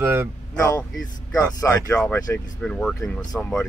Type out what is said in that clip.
No, he's got a side job. I think he's been working with somebody.